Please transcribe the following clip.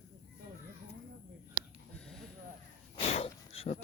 7।